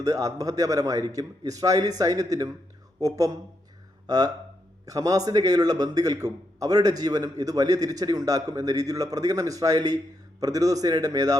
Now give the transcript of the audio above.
ആത്മഹത്യാപരമായിരിക്കും. Israeli സൈന്യത്തിനും ഒപ്പം ഹമാസിന്റെ കയ്യിലുള്ള ബന്ദികൾക്കും അവരുടെ ജീവനും ഇത് വലിയ തിരിച്ചടി ഉണ്ടാക്കും എന്ന രീതിയിലുള്ള പ്രതികരണം ഇസ്രായേലി പ്രതിരോധ സേനയുടെ മേധാവി.